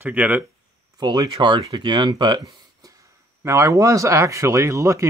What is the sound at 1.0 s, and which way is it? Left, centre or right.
Speech, right.